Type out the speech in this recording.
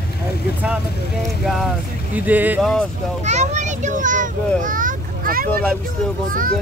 Had a good time at the game, guys. You did. We lost though, but I still feel good. I feel like we still gonna do good.